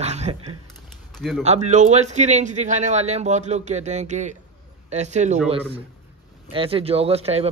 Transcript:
ये लो। अब लोअर्स की रेंज दिखाने वाले हैं। बहुत लोग कहते हैं कि ऐसे लोअर्स, ऐसे जॉगर्स टाइप।